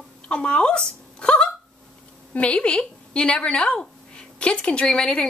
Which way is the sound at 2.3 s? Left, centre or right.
Left.